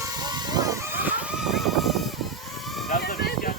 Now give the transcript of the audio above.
Biraz da rüzgar.